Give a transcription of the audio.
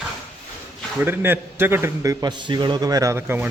ഇവിടെ ഒരു നെറ്റൊക്കെ ഇട്ടിട്ടുണ്ട്, പക്ഷികളൊക്കെ വരാതൊക്കെ.